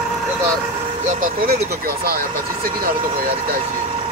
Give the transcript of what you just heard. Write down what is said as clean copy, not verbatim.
やっぱ取れるときはさ、やっぱ実績のあるとこやりたいし。